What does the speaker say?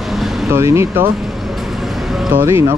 Todinito. Todino.